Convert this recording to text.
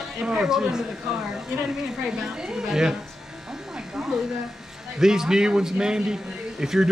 It probably rolled under the car. You know what I mean? It probably bounced. Yeah. Oh my God. Can you believe that? These new ones, Mandy, if you're